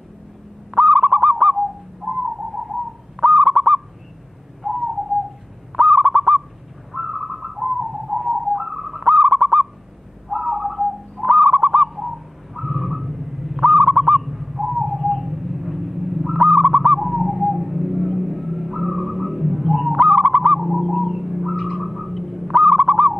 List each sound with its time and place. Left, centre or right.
0.7 s bird: centre
2.0 s bird: right
3.2 s bird: centre
4.6 s bird: centre
5.8 s owl: centre
6.9 s bird: centre
11.2 s bird: centre
16.3 s bird: centre
20.0 s bird: right
20.5 s bird: centre
22.5 s owl: centre